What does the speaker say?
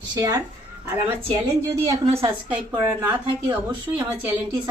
Share. আর আমার channel যদি এখনও সাবস্ক্রাইব করা না থাকে, অবশ্যই আমার চ্যানেলটি।